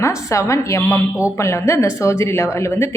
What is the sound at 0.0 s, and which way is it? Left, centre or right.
A woman's voice, left.